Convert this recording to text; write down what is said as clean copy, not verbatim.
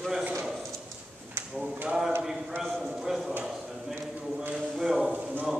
Bless us. O God, be present with us and make your will known.